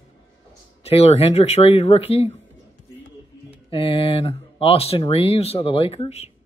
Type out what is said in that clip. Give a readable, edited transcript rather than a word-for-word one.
Taylor Hendricks rated rookie. And Austin Reaves of the Lakers.